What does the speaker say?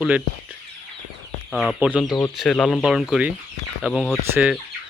Pollute পর্যন্ত হচ্ছে লালন পালন করি এবং হচ্ছে।